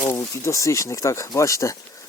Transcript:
Знову підосичник, так, бачите.